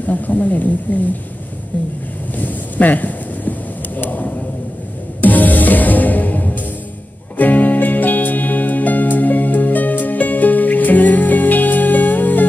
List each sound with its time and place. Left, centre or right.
0.0 s speech: left
2.3 s a sound: left
5.2 s music: left